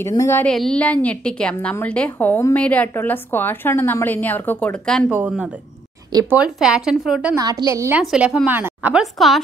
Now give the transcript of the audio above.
വിരുന്നുകാരെ എല്ലാം ഞെട്ടിക്കാം. നമ്മളുടെ home made ആയിട്ടുള്ള സ്ക്വാഷാണ് നമ്മൾ ഇനി അവർക്ക് കൊടുക്കാൻ പോകുന്നത്. ഇപ്പോൾ ഫാഷൻ ഫ്രൂട്ട് നാട്ടിലെല്ലാം സുലഭമാണ്. അപ്പോൾ സ്ക്വാഷ്.